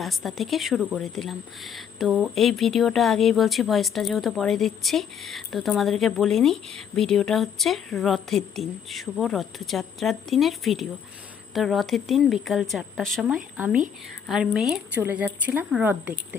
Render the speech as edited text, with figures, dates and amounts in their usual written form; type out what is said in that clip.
রাস্তা থেকে শুরু করে দিলাম। তো এই ভিডিওটা আগেই বলছি, ভয়েসটা যেহেতু পরে দিচ্ছি তো তোমাদেরকে বলিনি, ভিডিওটা হচ্ছে রথের দিন, শুভ রথযাত্রার দিনের ভিডিও। তো রথের দিন বিকাল 4টার সময় আমি আর মেয়ে চলে যাচ্ছিলাম রথ দেখতে।